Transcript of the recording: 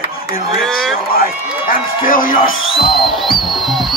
Enrich your life and fill your soul.